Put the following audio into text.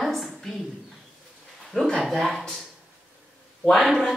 B. Look at that. One bracket.